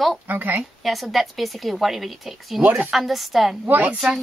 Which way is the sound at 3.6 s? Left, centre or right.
Right.